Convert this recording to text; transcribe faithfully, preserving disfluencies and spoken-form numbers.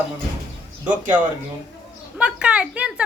म्हणून डोक्यावर घेऊन. मग काय त्यांचं.